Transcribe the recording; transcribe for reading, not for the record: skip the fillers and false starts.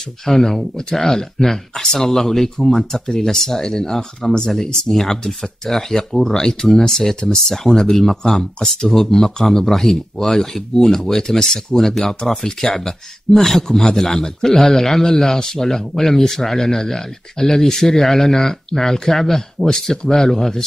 سبحانه وتعالى. نعم. أحسن الله إليكم. أنتقل إلى سائل آخر رمز لاسمه عبد الفتاح، يقول: رأيت الناس يتمسحون بالمقام، قصده بمقام إبراهيم، ويحبونه ويتمسكون بأطراف الكعبة، ما حكم هذا العمل؟ كل هذا العمل لا أصل له ولم يشرع لنا ذلك. الذي شرع لنا مع الكعبة هو استقبالها في